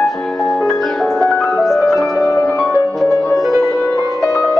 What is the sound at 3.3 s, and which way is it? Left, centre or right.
Music, centre.